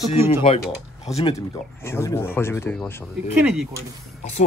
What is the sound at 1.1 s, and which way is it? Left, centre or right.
Speech, centre.